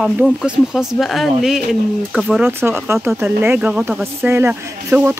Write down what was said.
عندهم قسم خاص بقى للكفرات، سواء غطا تلاجة، غطا غسالة، فوط.